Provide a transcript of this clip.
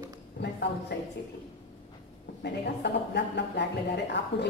मैं south side से थी। मैंने कहा सब अपना अपना फ्लैग लगा रहे, आप मुझे।